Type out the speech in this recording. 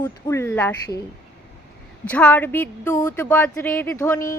উল্লাসে। ঝড় বিদ্যুৎ বজ্রের ধ্বনি।